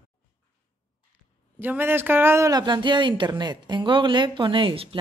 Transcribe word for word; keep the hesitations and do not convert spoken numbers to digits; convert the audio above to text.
Yo me he descargado la plantilla de internet. En Google ponéis